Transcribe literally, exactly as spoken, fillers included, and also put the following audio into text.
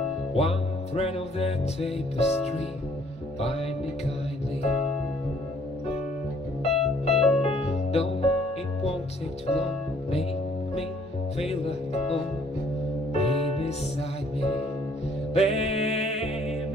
One thread of that tapestry, bind me kindly. No, it won't take too long. Make me feel like home. Lay beside me, lay.